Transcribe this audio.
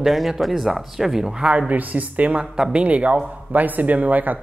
Moderno e atualizado. Vocês já viram, hardware, sistema, tá bem legal, vai receber a MIUI.